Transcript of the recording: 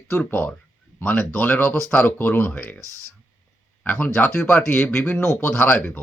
মৃত্যুর পর মানে দলের অবস্থা আরো করুণ হয়ে গেছে। এখন জাতীয় পার্টি বিভিন্ন উপধারায় বিভক্ত।